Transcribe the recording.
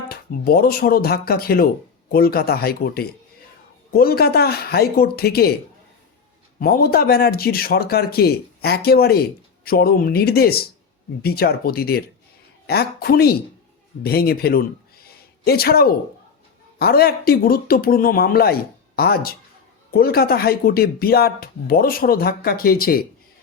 বড়সড় ধাক্কা খেল কলকাতা হাইকোর্টে। কলকাতা হাইকোর্ট থেকে মমতা ব্যানার্জির সরকারকে একেবারে চরম নির্দেশ বিচারপতিদের, এক্ষুনি ভেঙে ফেলুন। এছাড়াও আরও একটি গুরুত্বপূর্ণ মামলায় আজ কলকাতা হাইকোর্টে বিরাট বড়সড় ধাক্কা খেয়েছে।